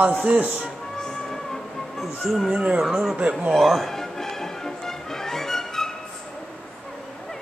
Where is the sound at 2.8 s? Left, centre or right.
Centre.